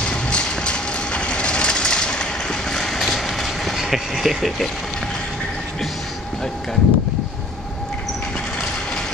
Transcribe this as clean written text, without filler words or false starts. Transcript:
Ai, caramba.